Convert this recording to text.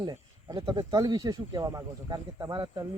અને તમે તલ વિશે શું કહેવા માંગો છો? કારણ કે તમારા તલની